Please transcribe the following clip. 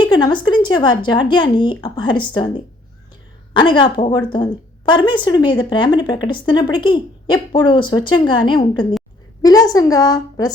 నీకు నమస్కరించే వారి జాడ్యాన్ని అపహరిస్తోంది, అనగా పోగొడుతోంది. పరమేశ్వరుడి మీద ప్రేమని ప్రకటిస్తున్నప్పటికీ ఎప్పుడూ స్వచ్ఛంగానే ఉంటుంది. విలాసంగా.